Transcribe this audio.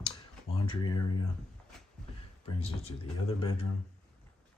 Laundry area brings you to the other bedroom.